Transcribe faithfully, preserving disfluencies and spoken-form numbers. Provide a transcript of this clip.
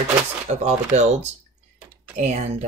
Largest of all the builds. And